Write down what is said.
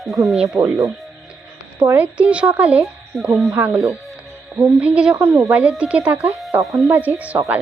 ঘুমিয়ে পড়ল। পরের দিন সকালে ঘুম ভাঙলো। ঘুম ভেঙে যখন মোবাইলের দিকে তাকায় তখন বাজে সকাল।